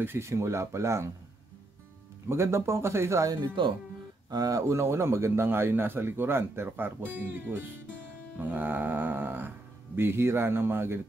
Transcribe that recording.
Nagsisimula pa lang. Maganda po ang kasaysayan nito. Unang-una, maganda nga yung nasa likuran, Pterocarpus indicus. Mga bihira ng mga ganito.